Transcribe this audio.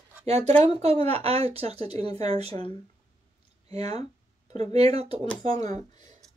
Ja, dromen komen wel uit, zegt het universum. Ja, probeer dat te ontvangen.